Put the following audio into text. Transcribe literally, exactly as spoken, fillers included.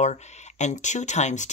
And two times